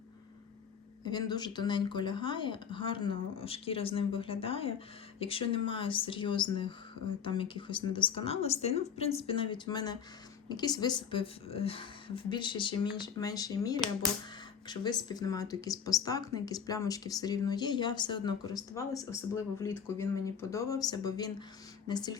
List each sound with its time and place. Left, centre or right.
1.0 s speech: centre